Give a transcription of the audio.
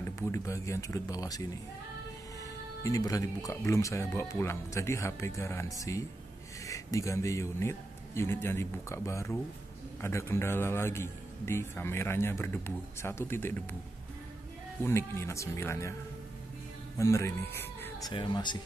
Debu di bagian sudut bawah sini. Ini baru dibuka, belum saya bawa pulang. Jadi HP garansi diganti unit, unit yang dibuka baru ada kendala lagi di kameranya berdebu, satu titik debu. Unik ini Note 9 ya. Bener ini, saya masih.